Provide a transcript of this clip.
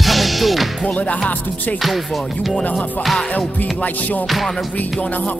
Coming through, call it a hostile takeover. You wanna hunt for ILP like Sean Connery on a hunt.